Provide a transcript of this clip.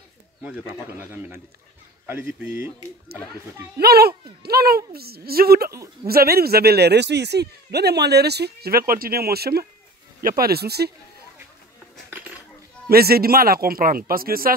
Moi, je ne prends pas ton argent maintenant. Allez-y payer à la préfecture. Non, non, non, non. Vous avez dit, vous avez les reçus ici. Donnez-moi les reçus. Je vais continuer mon chemin. Il n'y a pas de souci. Mais j'ai du mal à comprendre parce que ça,